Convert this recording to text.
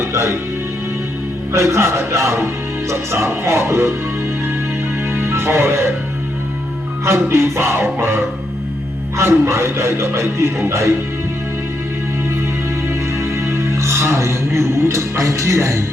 ใจ ให้ข้ากระจ่างสักสามข้อเถิด ข้อแรก ท่านตีฝ่าออกมา ท่านหมายใจจะไปที่แห่งใด ข้ายังไม่รู้จะไปที่ใด